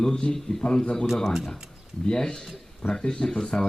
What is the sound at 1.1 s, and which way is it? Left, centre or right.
Speech, centre.